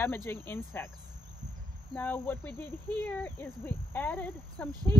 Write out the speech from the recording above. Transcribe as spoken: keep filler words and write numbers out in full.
Damaging insects. Now what we did here is we added some shade.